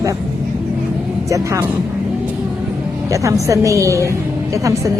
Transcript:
แบบ จะทำเสน่ห์จะทำเสน่ห์